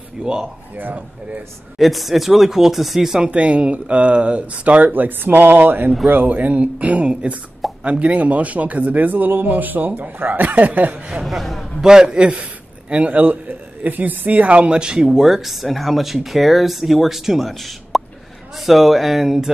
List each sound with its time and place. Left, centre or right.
0.2 s a man's voice: centre
0.7 s speech: right
1.8 s speech: centre
3.3 s a man's voice: right
4.8 s a man's voice: right
11.2 s a man's voice: centre
11.8 s a man's voice: centre